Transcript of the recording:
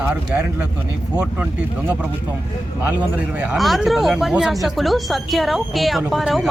6 గ్యారెంటీలతోని 420 దొంగ ప్రభుత్వం 420 హామీలు ఇచ్చి ఆంధ్ర ప్రజలను మోసం చేస్తూ ఉపన్యాసకులు సత్యారావు, కె అప్పారావు.